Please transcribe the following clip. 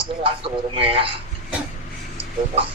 หลายตัวแหม